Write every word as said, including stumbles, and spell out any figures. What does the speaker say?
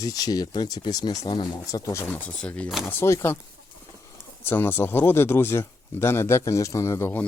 Ячеїк, в принципі, смысла нема. Це теж у нас ось віяна сойка. Це у нас огороди, друзі. Де-не-де, звісно, не догонить.